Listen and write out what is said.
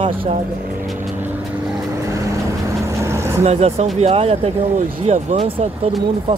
Rachada. Sinalização viária, a tecnologia avança, todo mundo.